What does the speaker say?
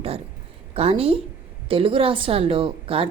కానీ తెలుగు రాష్ట్రాల్లో.